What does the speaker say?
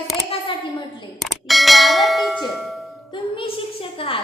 एकासाठी म्हटले, You are a teacher. तुम्ही शिक्षक आहात.